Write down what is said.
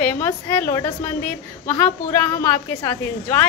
Famous है lotus मंदिर, वहाँ पूरा हम आपके साथ एंजॉय।